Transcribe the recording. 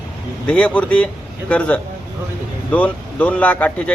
ध्येयपूर्ती कर्ज 2,48.